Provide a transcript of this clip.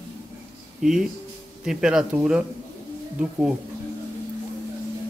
E temperatura do corpo.